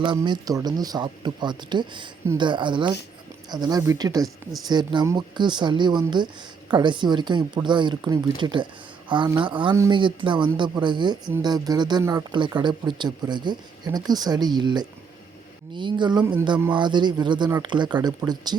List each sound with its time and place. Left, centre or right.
0.0 s speech: centre